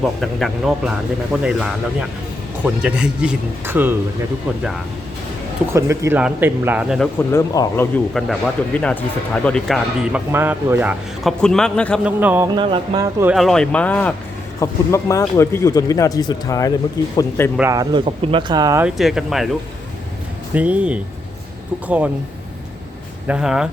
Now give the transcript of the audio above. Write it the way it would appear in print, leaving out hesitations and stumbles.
บอกดัง ๆ นอกร้านได้ไหมเพราะในร้านแล้วเนี่ย คนจะได้ยินเขินเนี่ยทุกคนจ๋า ทุกคนเมื่อกี้ร้านเต็มร้านเนี่ยแล้วคนเริ่มออกเราอยู่กันแบบว่าจนวินาทีสุดท้ายบริการดีมากๆเลยอ่ะขอบคุณมากนะครับน้องๆน่ารักมากเลย อร่อยมาก ขอบคุณมากๆเลยพี่อยู่จนวินาทีสุดท้ายเลยเมื่อกี้คนเต็มร้านเลยขอบคุณมากครับไว้เจอกันใหม่ลูก นี่ ทุกคน นะฮะ